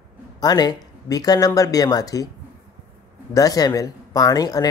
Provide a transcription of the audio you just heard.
અને beaker number 2માંથી 10 ml પાણી અને